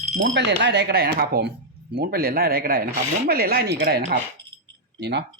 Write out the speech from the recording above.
หมุนไปเล่นไล่ใดก็ได้นะครับ ผมหมุนไปเล่นไล่ใดก็ได้นะครับหมุนไปเล่นไล่นี่ก็ได้นะครับ นี่เนาะ